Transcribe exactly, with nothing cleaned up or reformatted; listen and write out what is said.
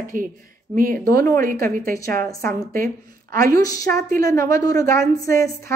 मी दोन ओळी कवितेच्या सांगते. आयुष्यातील नवदुर्गांचे स्थान.